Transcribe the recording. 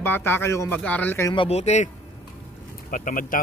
Bata kayo, mag-aral kayo mabuti. Patamad.